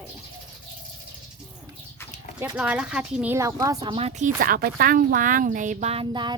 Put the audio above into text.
เรียบร้อยแล้วค่ะทีนี้เราก็สามารถที่จะเอาไปตั้งวางในบ้านได้